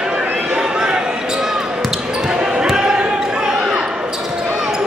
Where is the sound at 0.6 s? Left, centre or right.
Centre.